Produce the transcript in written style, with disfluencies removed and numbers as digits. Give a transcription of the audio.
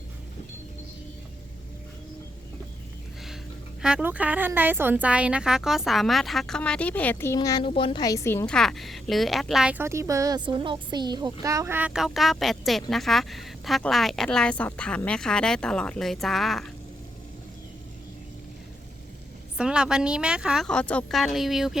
หากลูกค้าท่านใดสนใจนะคะ ก็สามารถทักเข้ามาที่เพจทีมงานอุบลไผ่สินค่ะ หรือ add ไลน์เข้าที่เบอร์ 0646959987 นะคะ ทักไลน์ add ไลน์สอบถามแม่ค้าได้ตลอดเลยจ้า สำหรับวันนี้แม่ค้าขอจบการรีวิวเพียง